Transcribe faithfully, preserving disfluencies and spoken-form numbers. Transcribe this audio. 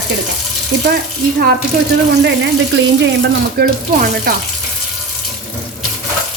എടുക്കാം. ഇപ്പം ഈ ഹാർപ്പിക്ക് വെച്ചത് കൊണ്ട് തന്നെ ഇത് ക്ലീൻ ചെയ്യുമ്പോൾ നമുക്ക് എളുപ്പമാണ് കേട്ടോ.